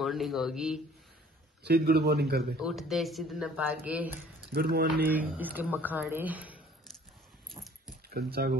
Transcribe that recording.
Morning होगी। सिद्ध good morning कर दे। उठ दे सिद्ध न पागे। Good morning. इसके मखाने। कंचा।